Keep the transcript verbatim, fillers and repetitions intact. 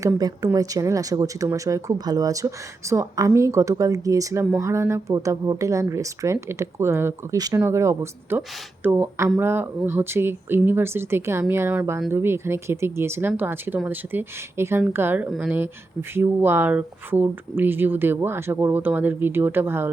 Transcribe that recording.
Welcome back to my channel. আশা করছি তোমরা সবাই খুব ভালো আছো। সো আমি গতকাল গিয়েছিলাম Maharana Pratap hotel and restaurant, এটা কৃষ্ণনগরে অবস্থিত। তো আমরা হচ্ছে ইউনিভার্সিটি থেকে আমি আর আমার বান্ধবী এখানে খেতে গিয়েছিলাম। তো আজকে তোমাদের সাথে এখানকার মানে ভিউ আর ফুড রিভিউ দেবো। আশা করবো তোমাদের ভিডিওটা ভালো।